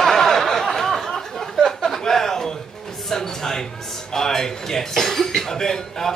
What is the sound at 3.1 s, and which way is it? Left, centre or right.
Music, centre.